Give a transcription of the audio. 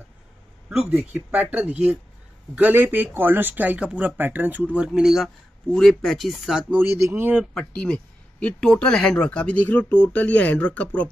Look देखिए, pattern देखिए, गले पे कॉलर स्टाइल का पूरा pattern suit work मिलेगा, पूरे पैचेस साथ में। और ये देखिए पट्टी में ये टोटल हैंडवर्क, अभी देख रहे हो टोटल ये हैंडवर्क का पूरा।